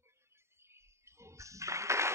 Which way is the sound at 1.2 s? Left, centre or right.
Right.